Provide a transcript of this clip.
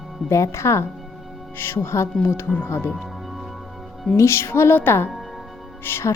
ব্যথা সোহাগ মধুর হবে, নিষ্ফলতা।